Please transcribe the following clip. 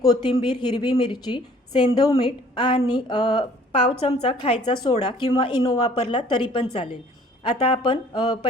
कोथिंबीर, हिरवी मिरची, सेंधव मीठ आणि पाव चमचा खायचा सोडा किंवा इनो वापरला तरी पण चालेल. आता आपण.